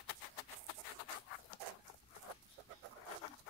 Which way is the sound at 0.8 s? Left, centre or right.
Left.